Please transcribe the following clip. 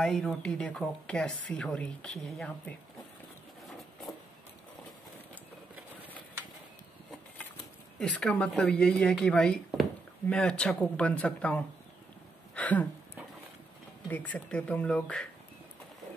भाई रोटी देखो कैसी हो रही है यहाँ पे। इसका मतलब यही है कि भाई मैं अच्छा कुक बन सकता हूँ। देख सकते हो तुम लोग।